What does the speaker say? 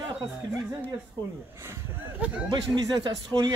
خاصك الميزان ديال السخونيه، وباش الميزان تاع السخونيه.